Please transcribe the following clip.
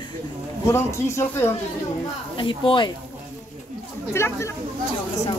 Gulang thing sel kai han. Ahi poi.